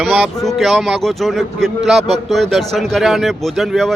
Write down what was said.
એમાં આપ શું કહેવા માગો છો અને કેટલા ભક્તોએ દર્શન કર્યા અને ભોજન વ્યવસ્થા?